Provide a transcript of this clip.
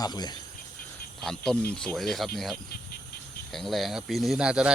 ากเลย ฐานต้นสวยเลยครับนี่ครับ แข็งแรงครับ ปีนี้น่าจะได้